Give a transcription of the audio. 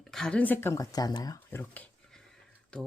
다른 색감 같지 않아요? 이렇게. 또.